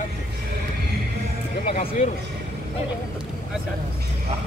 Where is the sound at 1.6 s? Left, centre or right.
Left.